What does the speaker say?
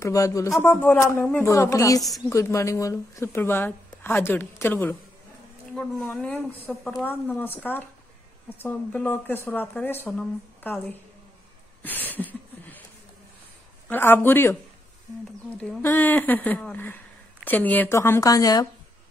प्रभात बोलो। अब बोला आपने, मैं बोलो please, good morning बोलो, सुप्रभात, हाथ जोड़, चलो बोलो। गुड मॉर्निंग, सुप्रभात, नमस्कार। तो ब्लॉग की शुरुआत करिए सोनम काली। और आप गोरी हो? मैं तो गोरी हूँ। चलिए, तो हम कहाँ जाए अब?